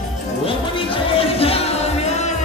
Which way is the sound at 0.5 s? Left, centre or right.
Left.